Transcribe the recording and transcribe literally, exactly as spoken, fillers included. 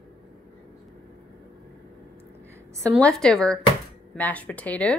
Some leftover mashed potatoes.